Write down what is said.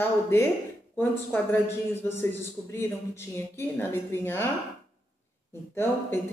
O D. Quantos quadradinhos vocês descobriram que tinha aqui na letrinha A? Então,